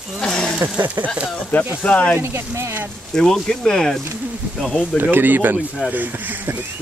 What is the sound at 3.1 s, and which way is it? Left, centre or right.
Speech, centre.